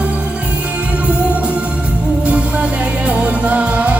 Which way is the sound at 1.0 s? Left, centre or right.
Right.